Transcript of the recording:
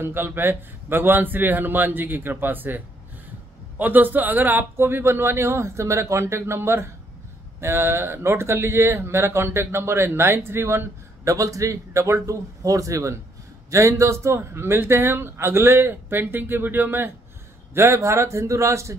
संकल्प है भगवान श्री हनुमान जी की कृपा से। और दोस्तों अगर आपको भी बनवानी हो तो मेरा contact number note कर लीजिए। मेरा कॉन्टैक्ट नंबर है 9313322431। जय हिंद दोस्तों, मिलते हैं हम अगले पेंटिंग के वीडियो में। जय भारत, हिंदू राष्ट्र।